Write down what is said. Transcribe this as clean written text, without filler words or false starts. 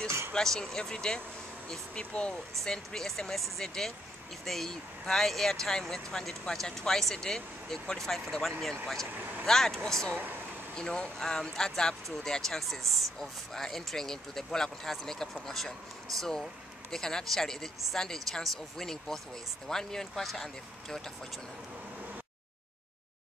Splashing every day, if people send 3 SMSs a day, if they buy airtime worth 200 kwacha twice a day, they qualify for the 1 million kwacha. That also adds up to their chances of entering into the Bola Kunthazi Mega promotion. So they can actually stand a chance of winning both ways, the 1 million kwacha and the Toyota Fortuner.